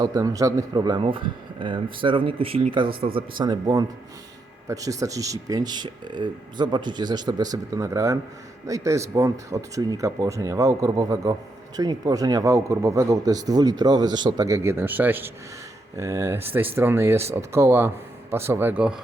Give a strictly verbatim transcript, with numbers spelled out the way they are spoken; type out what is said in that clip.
Autem żadnych problemów. W sterowniku silnika został zapisany błąd P trzysta trzydzieści pięć. Zobaczycie zresztą, bo ja sobie to nagrałem. No i to jest błąd od czujnika położenia wału korbowego. Czujnik położenia wału korbowego to jest dwulitrowy, zresztą tak jak jeden sześć. Z tej strony jest od koła pasowego.